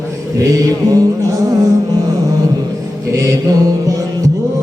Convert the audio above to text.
রে মন আমার, কেন বান্ধ?